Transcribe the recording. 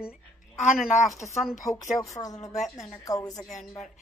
On and off, the sun pokes out for a little bit and then it goes again. But